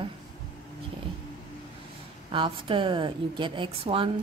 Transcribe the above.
Okay, after you get x1,